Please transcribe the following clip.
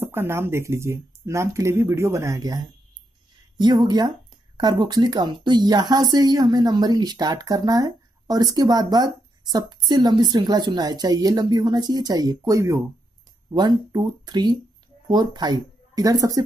सबका नाम देख लीजिए, नाम के लिए भी वीडियो बनाया गया है। ये हो गया कार्बोक्सिलिक अम्ल। तो यहां से ही हमें नंबरिंग स्टार्ट करना है और इसके बाद सबसे लंबी श्रृंखला चुनना है, चाहे ये लंबी होना चाहिए चाहे ये कोई भी हो। 1 2 3 4 5, इधर सबसे।